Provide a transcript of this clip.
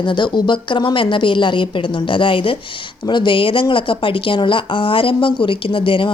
ഉപക്രമം എന്ന പേരിൽ അറിയപ്പെടുന്നുണ്ട്. അതായത് നമ്മൾ വേദങ്ങളൊക്കെ പഠിക്കാനുള്ള ആരംഭം കുറിക്കുന്ന ദിനം.